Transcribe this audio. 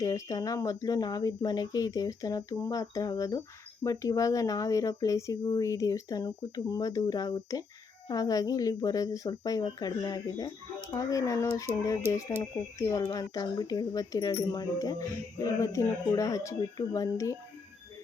ದೇವಸ್ಥಾನ. ಮೊದಲು ನಾವಿದ್ದ ಮನೆಗೆ ಈ ದೇವಸ್ಥಾನ ತುಂಬ ಹತ್ರ ಆಗೋದು. ಬಟ್ ಇವಾಗ ನಾವಿರೋ ಪ್ಲೇಸಿಗೂ ಈ ದೇವಸ್ಥಾನಕ್ಕೂ ತುಂಬ ದೂರ ಆಗುತ್ತೆ. ಹಾಗಾಗಿ ಇಲ್ಲಿಗೆ ಬರೋದು ಸ್ವಲ್ಪ ಇವಾಗ ಕಡಿಮೆ ಆಗಿದೆ. ಹಾಗೆ ನಾನು ಶನಿದೇವ್ರ ದೇವಸ್ಥಾನಕ್ಕೆ ಹೋಗ್ತೀವಲ್ವ ಅಂತ ಅಂದ್ಬಿಟ್ಟು ಎಳ್ಬತ್ತಿ ರೆಡಿ ಮಾಡಿದ್ದೆ. ಎಳ್ಬತ್ತಿನೂ ಕೂಡ ಹಚ್ಚಿಬಿಟ್ಟು ಬಂದು.